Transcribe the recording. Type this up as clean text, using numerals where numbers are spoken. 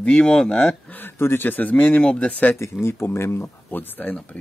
Naredimo, ne? Tudi če se zmenimo ob 10, ni pomembno, od zdaj naprej.